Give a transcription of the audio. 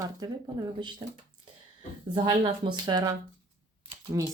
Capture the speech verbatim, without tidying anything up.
Карти випали, вибачте. Загальна атмосфера місяця.